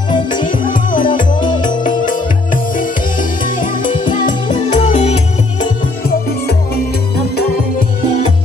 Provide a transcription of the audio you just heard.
Jiwa raga iki layang kangenku iki muga bisa.